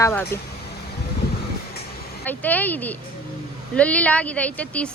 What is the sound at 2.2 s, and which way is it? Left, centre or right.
Speech, centre.